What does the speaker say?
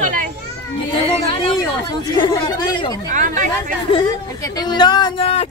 Yo tengo gatillos, son 5 gatillos. No, no.